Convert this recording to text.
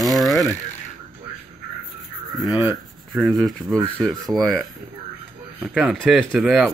Alrighty. Now that transistor will sit flat. I kind of tested it out.